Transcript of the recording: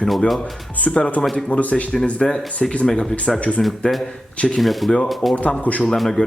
Oluyor. Süper otomatik modu seçtiğinizde 8 megapiksel çözünürlükte çekim yapılıyor. Ortam koşullarına göre.